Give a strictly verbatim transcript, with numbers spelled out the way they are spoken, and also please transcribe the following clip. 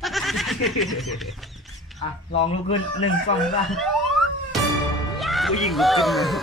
อ่ะ ลองลุกขึ้นหนึ่งสองสาม ผู้หญิงลุกขึ้นมา